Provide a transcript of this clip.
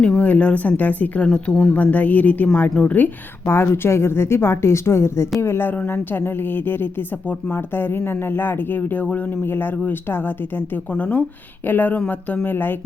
ನೀವು ಎಲ್ಲರೂ ಸಂತ್ಯಾಗ ಸಿಕ್ಕರನ್ನು ತೊಗೊಂಡು ಬಂದ ಈ ರೀತಿ ಮಾಡಿ ನೋಡ್ರಿ, ಭಾಳ ರುಚಿಯಾಗಿರ್ತೈತಿ, ಭಾಳ ಟೇಸ್ಟು ಆಗಿರ್ತೈತಿ. ನೀವೆಲ್ಲರೂ ನನ್ನ ಚಾನಲ್ಗೆ ಇದೇ ರೀತಿ ಸಪೋರ್ಟ್ ಮಾಡ್ತಾಯಿರಿ. ನನ್ನೆಲ್ಲ ಅಡುಗೆ ವಿಡಿಯೋಗಳು ನಿಮಗೆಲ್ಲರಿಗೂ ಇಷ್ಟ ಆಗತೈತಿ ಅಂತ ತಿಳ್ಕೊಂಡು ಎಲ್ಲರೂ ಮತ್ತೊಮ್ಮೆ ಲೈಕ್.